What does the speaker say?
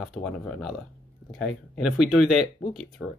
After one of another. Okay, and if we do that, we'll get through it.